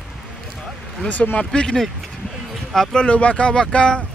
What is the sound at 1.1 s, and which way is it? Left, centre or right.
Speech, left.